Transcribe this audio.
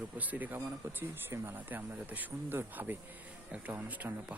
উপস্থিতি কামনা করছি। সেই মেলাতে আমরা যাতে সুন্দরভাবে একটা অনুষ্ঠান উপহার।